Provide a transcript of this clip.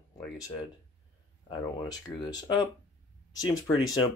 Like I said, I don't want to screw this up. Seems pretty simple.